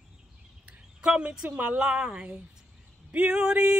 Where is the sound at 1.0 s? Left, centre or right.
Centre.